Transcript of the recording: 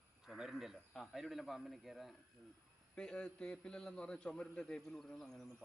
ചുമരിന്റെ അല്ലോ, അതിലൂടെ പാമ്പിനെ കയറാൻ. തേപ്പിലെല്ലാം പറഞ്ഞാൽ ചുമരിന്റെ തേപ്പിലൂടെ അങ്ങനെയൊന്നും.